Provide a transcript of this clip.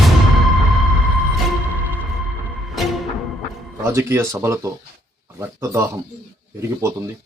రాజకీయ సభలతో రక్తదాహం పెరిగిపోతుంది.